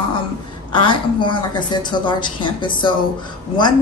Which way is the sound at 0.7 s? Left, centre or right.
Centre.